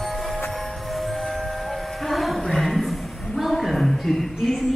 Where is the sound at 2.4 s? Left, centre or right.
Centre.